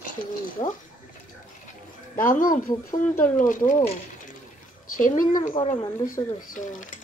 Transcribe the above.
지금 이거? 남은 부품들로도 재밌는 거를 만들 수도 있어요.